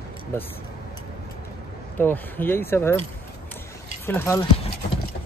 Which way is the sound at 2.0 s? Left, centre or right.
Centre.